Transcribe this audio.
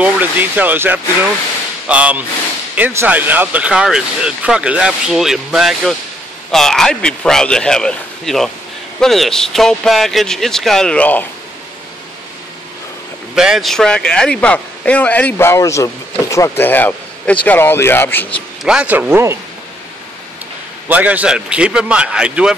Over the detail this afternoon. Inside and out, the truck is absolutely immaculate. I'd be proud to have it. You know, look at this tow package. It's got it all. AdvanceTrac, Eddie Bauer. You know, Eddie Bauer's a truck to have. It's got all the options. Lots of room. Like I said, keep in mind, I do have